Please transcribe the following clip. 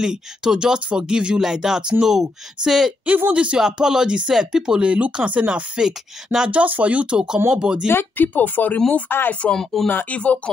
To just forgive you like that. No. Say even this your apology sef, people dey look am say na fake. Na just for you to comot body, make people for remove eye from una evil.